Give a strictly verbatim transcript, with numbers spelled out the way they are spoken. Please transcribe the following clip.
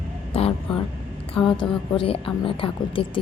তারপর খাওয়া দাওয়া করে আমরা ঠাকুর দেখতে।